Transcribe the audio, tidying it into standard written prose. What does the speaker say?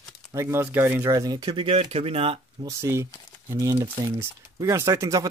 Like most Guardians Rising, it could be good, could be not. We'll see in the end of things. We're going to start things off with